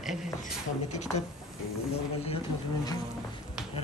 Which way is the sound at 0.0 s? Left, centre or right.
Centre.